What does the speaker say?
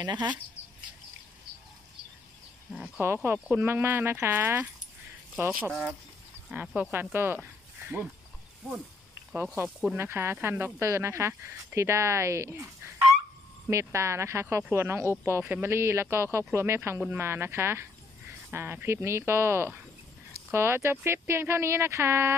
นะคะ ขอขอบคุณมาก ๆ นะคะ ขอขอบ พ่อควานก็ บุญ บุญ ขอขอบคุณนะคะ ท่านด็อกเตอร์นะคะ ที่ได้ เมตตานะคะ ครอบครัวน้องโอปอลแฟมิลี่แล้วก็ครอบครัวแม่พังบุญมานะคะ คลิปนี้ก็ ขอจบคลิปเพียงเท่านี้นะคะ